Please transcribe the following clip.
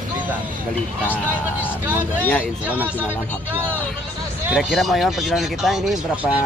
Blitar. Mohon doanya insya Allah nanti malam haflah. Kira-kira Mang Iwan perjalanan kita ini berapa